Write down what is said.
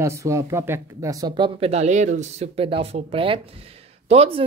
Da sua própria pedaleira, do seu pedal full pré. Todos.